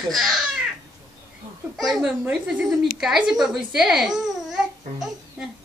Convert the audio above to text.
Papai e mamãe fazendo micagem pra você?